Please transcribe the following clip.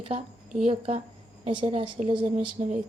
ఇక ఈ యొక్క మేషరాశిలో జన్మించిన వ్యక్తి.